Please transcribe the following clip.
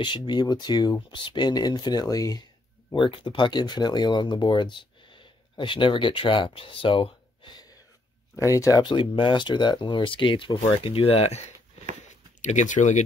I should be able to spin infinitely, work the puck infinitely along the boards. I should never get trapped. So I need to absolutely master that in lower skates before I can do that against really good